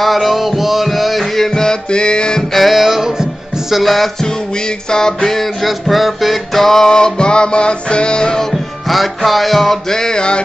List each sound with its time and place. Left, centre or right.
0.0 s music: centre; by 2.4 s left
2.5 s music: centre
4.8 s music: centre